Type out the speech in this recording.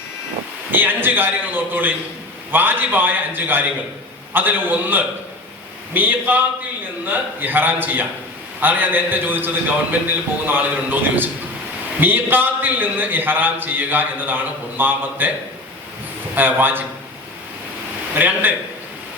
ഈ 5 കാര്യങ്ങൾ നോക്കോളി, വാജിബായ 5 കാര്യങ്ങൾ. അതിൽ ഒന്ന്, മീഖാത്തിൽ നിന്ന് ഇഹ്റാം ചെയ്യാം. അതാണ് ഞാൻ നേരത്തെ ചോദിച്ചത്, ഗവൺമെന്റിൽ പോകുന്ന ആളുകളുണ്ടോ എന്ന് ചോദിച്ചത്. മീഖാത്തിൽ നിന്ന് ഇഹ്റാം ചെയ്യുക എന്നതാണ് ഒന്നാമത്തെ വാജിബ്. 2,